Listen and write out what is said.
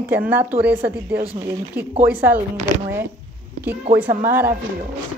A natureza de Deus mesmo, que coisa linda, não é? Que coisa maravilhosa.